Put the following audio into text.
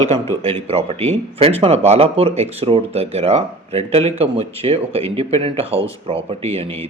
Welcome to Eli property. Friends, మన Balapur X road దగ్గర rental income వచ్చే ఒక independent house property అనేది.